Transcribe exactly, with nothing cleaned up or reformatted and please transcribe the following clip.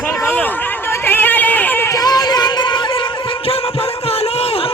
రద్దు చేయాలి. చేయాలి అంగన్వాడీలకు సంక్షేమ పథకాలు.